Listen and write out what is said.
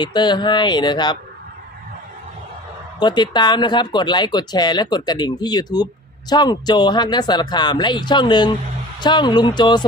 นิเตอร์ให้นะครับ กดติดตามนะครับ กดไลค์กดแชร์และกดกระดิ่งที่ YouTube ช่องโจฮักนะสารคาม และอีกช่องหนึ่งช่องลุงโจส